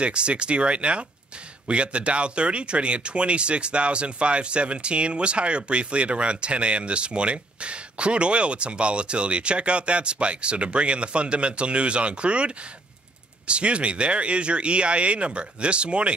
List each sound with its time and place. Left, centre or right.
0.0 s speech: right